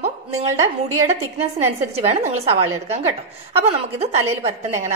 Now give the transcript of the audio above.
അപ്പം നിങ്ങളുടെ മുടിയുടെ തിക്നെസ്സിനനുസരിച്ച് വേണം നിങ്ങൾ സവാള എടുക്കാൻ കേട്ടോ. അപ്പൊ നമുക്കിത് തലയിൽ പരട്ടുന്ന എങ്ങനെ.